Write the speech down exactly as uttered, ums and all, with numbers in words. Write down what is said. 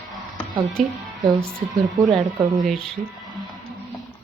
अगदी व्यवस्थित भरपूर ॲड करून घ्यायची.